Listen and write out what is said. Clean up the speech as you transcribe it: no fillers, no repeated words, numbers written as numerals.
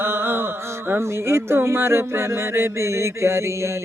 আমি তোমার প্রেমের ভিখারি।